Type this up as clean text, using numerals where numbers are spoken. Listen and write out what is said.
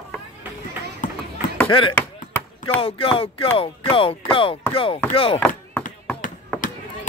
Hit it. Go, go, go, go, go, go, go.